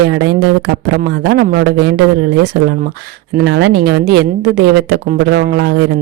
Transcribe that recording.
அடைந்ததுக்கு அப்புறமா தான் நம்மளோட வேண்டுதல்களையே சொல்லணுமா. அதனால நீங்கள் வந்து எந்த தெய்வத்தை கும்பிடுறவங்களாக